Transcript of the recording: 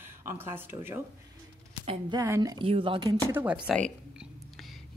On ClassDojo. And then you log into the website.